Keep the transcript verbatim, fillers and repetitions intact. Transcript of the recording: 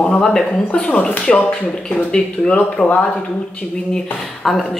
Vabbè, comunque sono tutti ottimi, perché vi ho detto, io l'ho provati tutti, quindi.